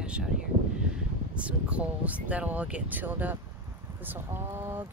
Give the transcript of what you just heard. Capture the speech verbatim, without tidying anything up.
Out here. Some coals that'll all get tilled up. This will all